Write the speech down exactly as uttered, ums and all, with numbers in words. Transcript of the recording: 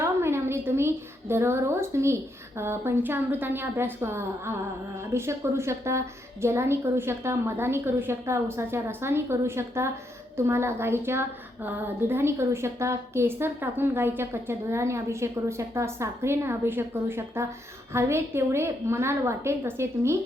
श्रावण महिन्यामध्ये तुम्ही दररोज तुम्ही पंचामृताने अभ्यास अभिषेक करू शकता, जलाने करू शकता, मधाने करू शकता, उसाच्या रसाने करू शकता, तुम्हाला गाईच्या दुधाने करू शकता, केसर टाकून गाईच्या कच्च्या दुधाने अभिषेक करू शकता, साखरेने अभिषेक करू शकता. हवे तेवढे मनाला वाटेल तसे तुम्ही.